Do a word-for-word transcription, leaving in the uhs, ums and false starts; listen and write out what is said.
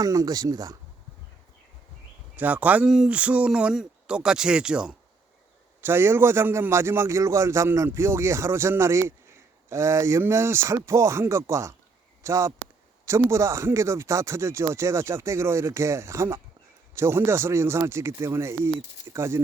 하는 것입니다. 자, 관수는 똑같이 했죠. 자, 열과 잡는 마지막 열과를 잡는 비오기 하루 전날이 에, 옆면 살포한 것과, 자, 전부 다 한 개도 다 터졌죠. 제가 짝대기로 이렇게 함, 저 혼자서 영상을 찍기 때문에 이까지는.